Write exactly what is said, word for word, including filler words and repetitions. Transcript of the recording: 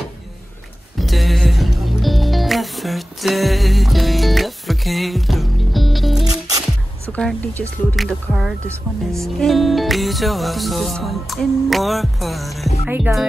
Did, never did, yeah, you never came through. So currently just loading the car. This one is in. This one in. Hi guys.